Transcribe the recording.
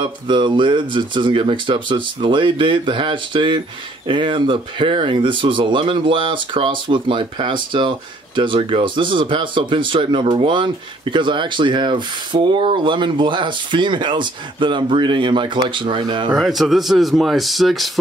Up the lids, it doesn't get mixed up. So it's the lay date, the hatch date, and the pairing. This was a Lemonblast crossed with my pastel Desert Ghost. This is a pastel pinstripe number 1 because I actually have 4 Lemon Blast females that I'm breeding in my collection right now. All right, so this is my 6